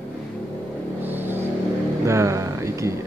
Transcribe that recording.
Nah, iki.